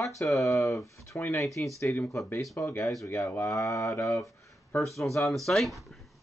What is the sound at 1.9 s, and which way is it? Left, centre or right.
Speech, left.